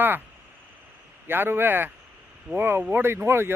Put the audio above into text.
ಯಾರುವೆ ಓಡಿ.